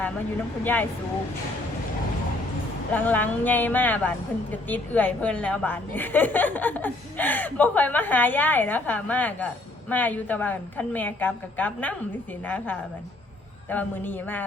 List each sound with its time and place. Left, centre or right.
0.6 s a woman's voice: centre
2.9 s a woman's voice: centre